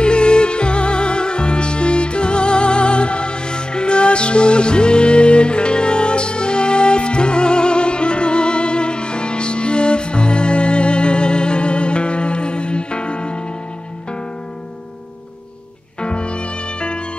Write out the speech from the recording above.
Γλυκά ζητά να σου γίνει ως αυτά πρόσεφε.